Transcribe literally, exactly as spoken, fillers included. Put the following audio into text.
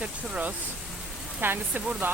Churros. Kendisi burada.